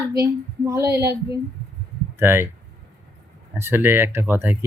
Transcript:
লাগবে, ভালোই লাগবে। তাই আসলে একটা কথা কি।